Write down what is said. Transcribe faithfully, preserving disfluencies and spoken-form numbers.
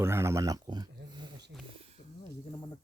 Na naman ako. Hindi ka naman.